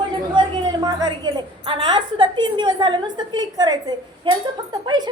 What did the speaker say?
Budget वर गेलेले, माघारी गेले आणि आज सुद्धा 3 दिवस झाले नुसतं क्लिक करायचंय. ह्यांचं फक्त पैसे.